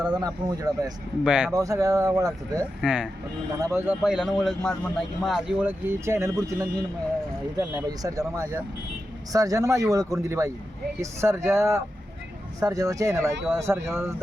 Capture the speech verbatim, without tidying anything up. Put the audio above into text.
आपण उजेडात आहे. बर. धनाभाऊ सगळ्या ओळखतात. हां. पण धनाभाऊचा पहिल्यानं ओळख माझं म्हणणं आहे की माझी ओळख ही चॅनल पुरती नाही, हे झाली नाही पाहिजे. सर्जाला माझ्या सर्जानं माझी ओळख करून दिली पाहिजे की सर्जा सर्जाचा चॅनल आहे किंवा सर्जाचा.